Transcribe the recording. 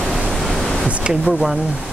The skateboard one.